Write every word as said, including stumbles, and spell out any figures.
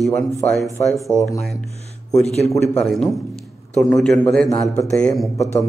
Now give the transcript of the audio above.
One five five four nine. ഒരിക്കൽ കൂടി പറയുന്നു, തൊണ്ണൂറ്റി ഒൻപത് നാൽപ്പത്തേഴ് മുപ്പത്തൊന്ന്.